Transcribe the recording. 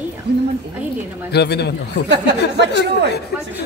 Ay, hindi naman. Grabe naman ako. Mature!